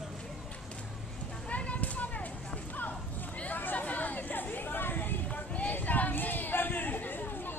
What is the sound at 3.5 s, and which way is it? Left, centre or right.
Chatter, left.